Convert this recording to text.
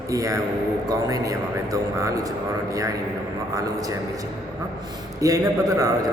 AI ကိုကောင်းတဲ့နေရာမှာပဲသုံးပါလို့ကျွန်တော်ကတော့ဒီကနေပြီးတော့နော်အားလုံးအကြံပေးချင်တယ်ပေါ့နော်။ AI နဲ့ပတ်သက်တာတော့ကျွန်